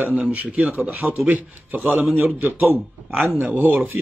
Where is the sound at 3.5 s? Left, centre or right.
Right.